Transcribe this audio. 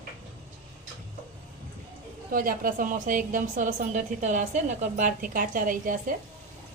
તો જ આપણા સમોસા એકદમ સરસ અંદરથી તળાશે, નકર બહારથી કાચા રહી જશે.